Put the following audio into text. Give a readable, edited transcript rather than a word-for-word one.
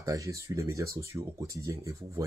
Partagé sur les médias sociaux au quotidien et vous voyez.